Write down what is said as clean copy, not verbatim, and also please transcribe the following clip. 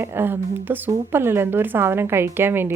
എന്തോ സൂപ്പല്ലല്ലോ, എന്തോ ഒരു സാധനം കഴിക്കാൻ വേണ്ടി.